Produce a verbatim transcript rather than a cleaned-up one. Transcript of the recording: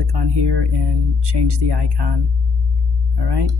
Click on here and change the icon. All right.